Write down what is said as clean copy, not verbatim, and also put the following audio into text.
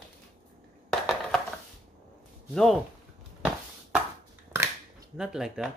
No! Not like that.